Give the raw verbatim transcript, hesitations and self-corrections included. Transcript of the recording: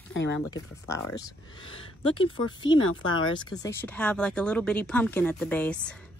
Anyway, I'm looking for flowers. Looking for female flowers because they should have like a little bitty pumpkin at the base.